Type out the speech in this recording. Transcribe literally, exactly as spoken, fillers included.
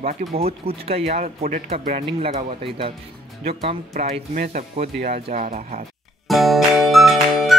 बाकी बहुत कुछ का यार प्रोडक्ट का ब्रांडिंग लगा हुआ था इधर, जो कम प्राइस में सबको दिया जा रहा था।